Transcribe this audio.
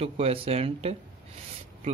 Quotient.